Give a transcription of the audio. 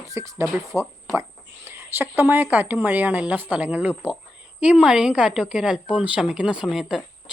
6441. ശക്തമായ കാറ്റും മഴയാണ് എല്ലാ സ്ഥലങ്ങളിലും ഇപ്പോൾ. ഈ മഴയും കാറ്റുമൊക്കെ ഒരല്പം ഒന്ന് ശമിക്കുന്ന സമയത്ത്.